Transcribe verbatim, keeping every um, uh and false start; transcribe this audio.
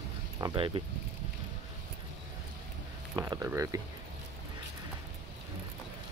My baby. My other baby.